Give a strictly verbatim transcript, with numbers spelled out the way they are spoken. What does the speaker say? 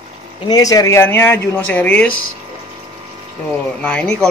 Ini seriannya Juno series. Tuh, nah ini kalau